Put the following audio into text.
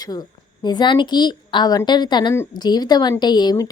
నిజానికి ఆ ఒంటరితనం జీవితం అంటే ఏమిటో.